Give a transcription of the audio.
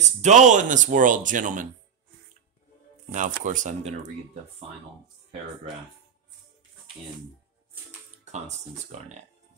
It's dull in this world, gentlemen. Now, of course, I'm going to read the final paragraph in Constance Garnett.